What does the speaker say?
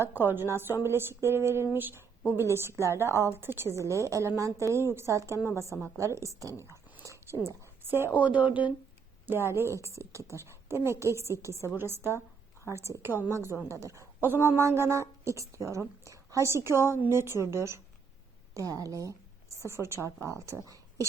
Koordinasyon bileşikleri verilmiş. Bu bileşiklerde altı çizili elementlerin yükseltgenme basamakları isteniyor. Şimdi SO4'ün değerli eksi 2'dir. Demek ki eksi 2 ise burası da artı 2 olmak zorundadır. O zaman mangana X diyorum. H2O nötrdür. Değerli 0 çarpı 6.